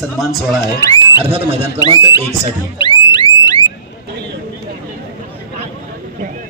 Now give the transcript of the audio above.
सन्मान सोहळा आहे, अर्थात मैदान क्रमांक 1 साठी.